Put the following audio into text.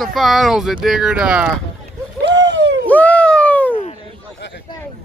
The finals at Dig or Die. Woo!